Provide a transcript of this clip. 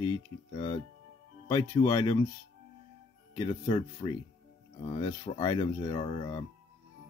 Buy two items, get a third free. That's for items that are